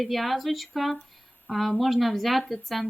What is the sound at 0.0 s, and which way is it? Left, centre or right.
A woman's voice, centre.